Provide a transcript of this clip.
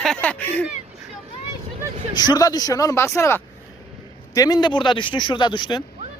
Şurada düşüyorsun oğlum, baksana bak. Demin de burada düştün, şurada düştün.